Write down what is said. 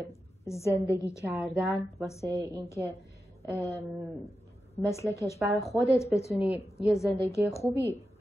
زندگی کردن، واسه اینکه مثل کشور خودت بتونی یه زندگی خوبی.